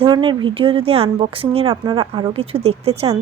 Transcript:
ধরনের ভিডিও যদি আনবক্সিংয়ের আপনারা আরও কিছু দেখতে চান।